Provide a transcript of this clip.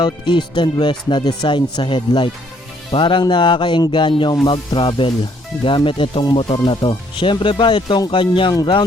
East and West na design sa headlight. Parang nakakaenganyong mag-travel gamit itong motor na to. Syempre pa itong kanyang round